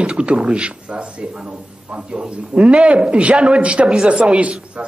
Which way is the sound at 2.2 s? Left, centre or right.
Right.